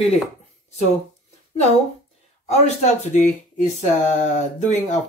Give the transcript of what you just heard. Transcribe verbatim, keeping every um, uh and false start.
Fillet. So now our style today is uh, doing a